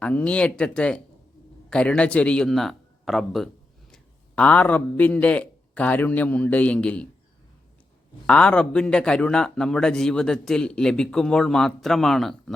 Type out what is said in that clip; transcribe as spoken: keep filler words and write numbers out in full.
അങ്ങേയറ്റത്തെ കരുണ ചൊരിയുന്ന റബ്ബ്, ആ റബ്ബിന്റെ കാരുണ്യമുണ്ട് എങ്കിൽ, ആ റബ്ബിന്റെ കരുണ നമ്മുടെ ജീവിതത്തിൽ ലഭിക്കുമ്പോൾ മാത്രമാണ്.